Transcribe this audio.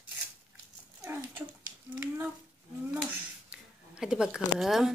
Çok minnoş. Hadi bakalım.